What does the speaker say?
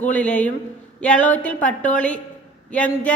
സ്കൂളിലെയും എളോറ്റിൽ Patole MJ.